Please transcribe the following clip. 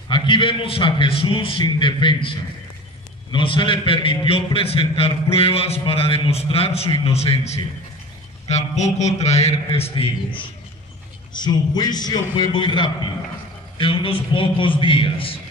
Aquí vemos a Jesús sin defensa. No se le permitió presentar pruebas para demostrar su inocencia, tampoco traer testigos. Su juicio fue muy rápido, de unos pocos días.